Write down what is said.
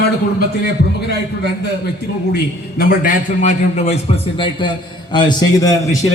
കുടുംബത്തിലെ പ്രമുഖരായിട്ടുള്ള രണ്ട് വ്യക്തികൾ കൂടി നമ്മൾ ഡയറക്ടർമാരുണ്ട്. വൈസ് പ്രസിഡന്റായിട്ട് സെയ്ദ്.